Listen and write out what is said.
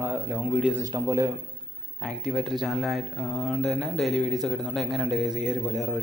Long videos ഇഷ്ടം പോലെ ആക്റ്റീവായിട്ടൊരു ചാനലായത് കൊണ്ട് തന്നെ ഡെയിലി വീഡിയോസ് കിട്ടുന്നുണ്ട്. എങ്ങനെയുണ്ട് ഗൈസ് ഈ ഒരു ബൊലേറോ?